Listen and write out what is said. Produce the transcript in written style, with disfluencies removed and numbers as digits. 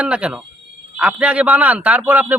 না কেন? আপনি আগে বানান, তারপর আপনি।